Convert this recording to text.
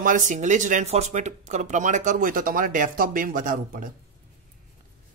તમારે સિંગલ જ રેન્ફોર્સમેન્ટ પ્રમાણે કરવું હોય તો તમારે depth of beam વધારવું પડે.